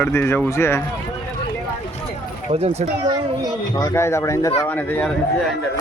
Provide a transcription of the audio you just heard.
અડધી જવું છે. ભજન છે. તો ગાઈસ, આપણે અંદર જવાની તૈયારી છે અંદર.